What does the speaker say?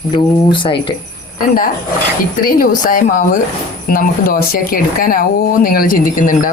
ലൂസായിട്ട് എന്താ ഇത്രയും ലൂസായ മാവ് നമുക്ക് ദോശയാക്കി എടുക്കാനാവോ നിങ്ങൾ ചിന്തിക്കുന്നുണ്ടാവും.